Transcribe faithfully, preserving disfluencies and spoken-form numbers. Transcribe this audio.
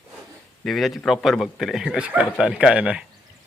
दिविजाची proper बघतले कशी करता आणि काय नाही.